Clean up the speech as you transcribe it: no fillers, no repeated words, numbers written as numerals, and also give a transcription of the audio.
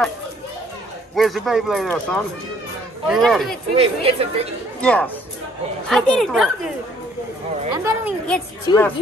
Where's your Beyblade at, son? You ready? Wait, it's a three. Yes. I didn't know, dude. I'm battling against two.